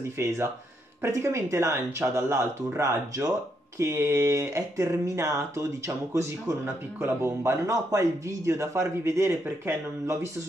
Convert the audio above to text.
Difesa. Praticamente lancia dall'alto un raggio che è terminato, diciamo così, con una piccola bomba. Non ho qua il video da farvi vedere perché non l'ho visto su